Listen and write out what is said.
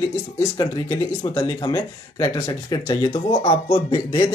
इस कंट्री के लिए इस मुतल्लिक हमें करेक्टर सर्टिफिकेट चाहिए, तो वो आपको दे।